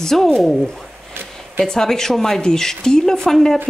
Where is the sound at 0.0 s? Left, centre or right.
Centre.